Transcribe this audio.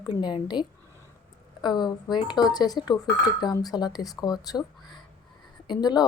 పిండి అండి. వెయిట్లో వచ్చేసి 250 గ్రామ్స్ అలా తీసుకోవచ్చు. ఇందులో.